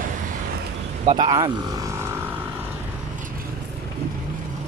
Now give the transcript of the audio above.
Bataan.